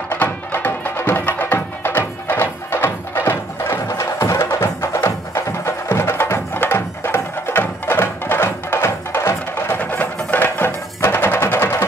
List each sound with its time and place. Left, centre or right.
0.1 s music: left